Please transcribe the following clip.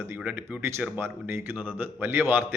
Deputy chairman ഉന്നയിക്കുന്നത് വലിയ വാർത്ത.